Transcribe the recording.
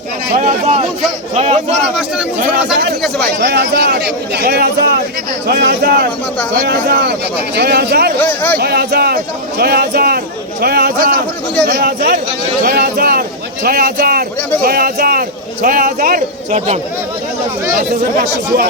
6000, 6000, 6000, 6000, 6000, 6000, 6000, 6000, 6000, 6000, 6000, 6000, 6000, 6000, 6000, 6000, 5500।